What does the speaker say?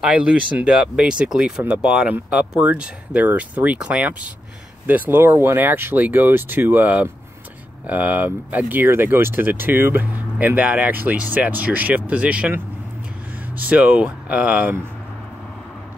I loosened up basically from the bottom upwards. There are three clamps. This lower one actually goes to a gear that goes to the tube, and that actually sets your shift position. So